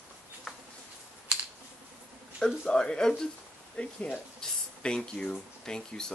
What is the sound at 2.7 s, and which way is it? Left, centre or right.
Speech, centre.